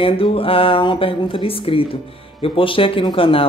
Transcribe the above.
A uma pergunta de inscrito. Eu postei aqui no canal.